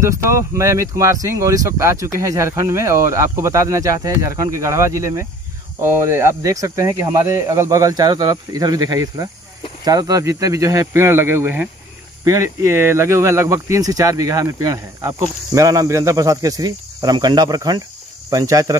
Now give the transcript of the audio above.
दोस्तों, मैं अमित कुमार सिंह और इस वक्त आ चुके हैं झारखंड में और आपको बता देना चाहते हैं झारखंड के गढ़वा जिले में। और आप देख सकते हैं कि हमारे अगल बगल चारों तरफ, इधर भी दिखाइए थोड़ा, चारों तरफ जितने भी जो है पेड़ लगे हुए हैं, पेड़ ये लगे हुए हैं, लगभग 3 से 4 बीघा में पेड़ है। आपको मेरा नाम वीरेंद्र प्रसाद केसरी, रमकंडा प्रखंड, पंचायत।